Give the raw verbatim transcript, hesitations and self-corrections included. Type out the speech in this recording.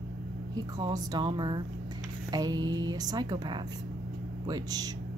He calls Dahmer a psychopath, which